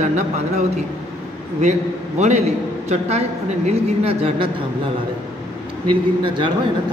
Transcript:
ઝાડના પાંદડાઓથી વણેલી ચટાઈ અને નીલગીરીના ઝાડના થાંભલા લાવ્યા. નીલગીરીના ઝાડ હોય એના.